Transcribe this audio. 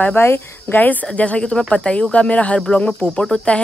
Bye bye guys. जैसा कि तुम्हें पता ही होगा मेरा हर ब्लॉग में पोपट होता है।